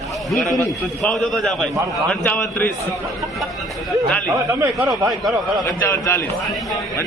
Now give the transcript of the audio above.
બરાબર. ભાવ જોતો જા ભાઈ. 55, 30, 40. તમે કરો ભાઈ, કરો કરો. 55, 40.